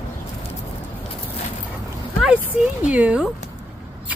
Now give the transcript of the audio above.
I see you.